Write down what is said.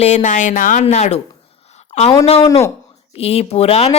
నాయనా అన్నాడు. అవునవును, ఈ పురాణ